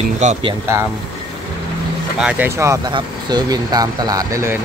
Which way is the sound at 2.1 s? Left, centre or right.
Centre.